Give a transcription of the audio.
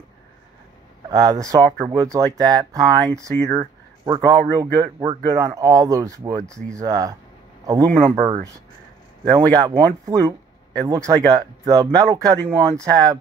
The softer woods like that, pine, cedar, work all real good. Work good on all those woods. These aluminum burrs. They only got one flute. It looks like the metal cutting ones have